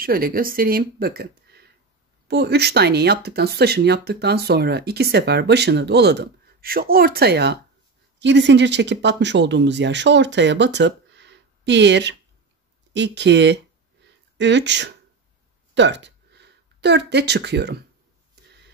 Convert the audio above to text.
Şöyle göstereyim. Bakın. Bu 3 tane yaptıktan, su taşını yaptıktan sonra 2 sefer başını doladım. Şu ortaya 7 zincir çekip batmış olduğumuz yer, şu ortaya batıp 1, 2, 3, 4. 4 de çıkıyorum.